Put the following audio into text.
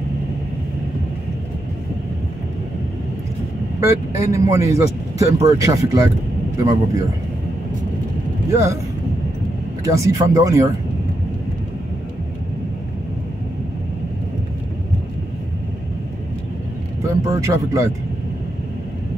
Bet any money is a temporary traffic light them have up here. Yeah, I can see it from down here. Temporary traffic light.